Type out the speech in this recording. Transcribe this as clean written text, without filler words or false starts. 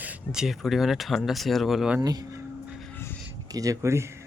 যে পরিমাণে ঠান্ডা সে আর বলবার নেই, কী যে করি।